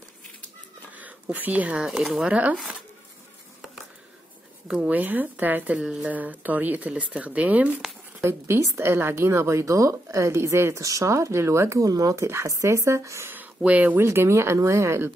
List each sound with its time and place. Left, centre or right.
0.9 s a sound: right
1.8 s speech: centre
4.8 s speech: right
5.8 s speech: right
6.1 s speech: right
6.9 s speech: right
8.2 s a woman's voice: right
13.6 s speech: right
13.9 s a woman's voice: right